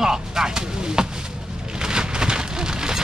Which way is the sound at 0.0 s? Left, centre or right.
Centre.